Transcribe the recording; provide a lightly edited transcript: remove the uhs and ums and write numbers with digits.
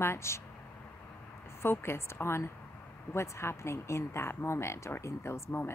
Much focused on what's happening in that moment or in those moments.